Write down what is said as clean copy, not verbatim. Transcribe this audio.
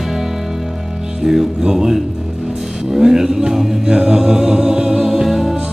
Still going where the money goes.